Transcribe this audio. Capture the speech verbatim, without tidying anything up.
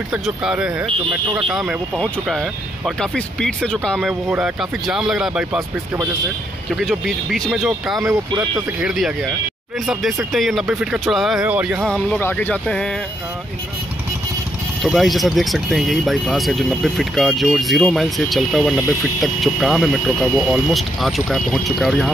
तक जो कार्य है, जो मेट्रो का काम है वो पहुंच चुका है और काफ़ी स्पीड से जो काम है वो हो रहा है। काफ़ी जाम लग रहा है बाईपास पे इसकी वजह से, क्योंकि जो बीच बीच में जो काम है वो पूरा तरह से घेर दिया गया है। फ्रेंड्स आप देख सकते हैं ये नब्बे फीट का चौराहा है और यहाँ हम लोग आगे जाते हैं इंदिरा। तो गाइस जैसा देख सकते हैं यही बाईपास है जो नब्बे फीट का, जो ज़ीरो माइल से चलता हुआ नब्बे फीट तक जो काम है मेट्रो का वो ऑलमोस्ट आ चुका है, पहुंच चुका है। और यहाँ।